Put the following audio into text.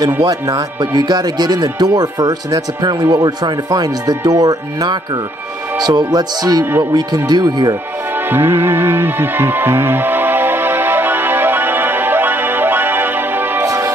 And whatnot, but you got to get in the door first, and that's apparently what we're trying to find is the door knocker. So let's see what we can do here.